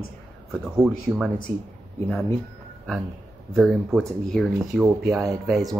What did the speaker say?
For the whole humanity, you know what I mean? And very importantly, here in Ethiopia, I advise.